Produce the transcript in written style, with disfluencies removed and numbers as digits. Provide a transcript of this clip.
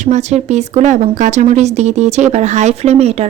মাছের পিসগুলো এবং কাঁচামরিচ দিয়ে দিয়েছি। এবার হাই ফ্লেমে এটা